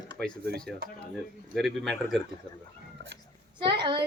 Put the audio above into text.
पैशाचा विषय असतो, म्हणजे गरिबी मॅटर करते समजा. सर.